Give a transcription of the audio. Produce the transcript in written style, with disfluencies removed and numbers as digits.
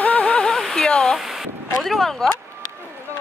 귀여워. 어디로 가는 거야?